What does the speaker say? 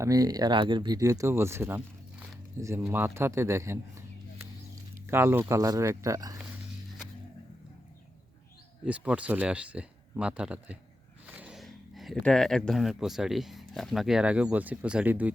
আমি এর আগের ভিডিওতেও বলছিলাম যে মাথাতে দেখেন কালো কালারের একটা স্পট চলে আসছে মাথাটাতে। এটা এক ধরনের পোচাড়ি। আপনাকে এর আগেও বলছি, পোচাড়ি দুই।